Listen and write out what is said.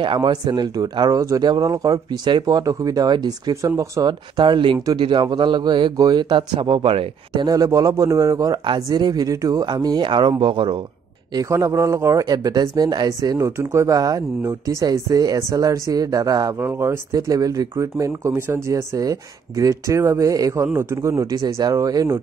আমাৰ চেনেলটোত। আৰু যদি আপোনালোকৰ বিচাৰি পোৱাত অসুবিধা হয়, ডিছক্ৰিপশ্যন বক্সত তাৰ লিংকটো দি দিওঁ, আপোনালোকে গৈ তাত চাব পাৰে। তেনেহ'লে বলক বন্ধুবান্ধৱীসকল, আজিৰ এই ভিডিঅ'টো আমি আৰম্ভ কৰোঁ। এইখন আপোনালোকৰ এডভাৰটাইজমেণ্ট আহিছে নতুনকৈ বা ন'টিচ আহিছে SLRCৰ দ্বাৰা। আপোনালোকৰ state level recruitment commission যি আছে, গ্ৰেড 3ৰ বাবে এইখন নতুনকৈ ন'টিচ আহিছে। আৰু এই।